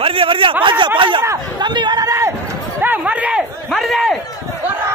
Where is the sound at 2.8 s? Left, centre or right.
Right.